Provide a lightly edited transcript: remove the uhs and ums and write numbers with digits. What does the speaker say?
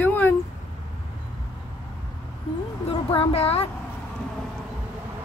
Doing? Little brown bat.